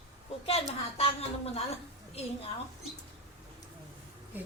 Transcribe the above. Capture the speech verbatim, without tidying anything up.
กูแก้นมาหาตังค์อันนั้นมันนั้นอิงเอา